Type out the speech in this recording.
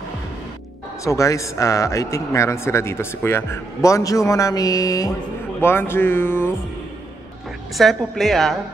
So guys, I think meron sila dito si Kuya. Bonjour, mon ami! Bonjour! S'il vous plaît, ah.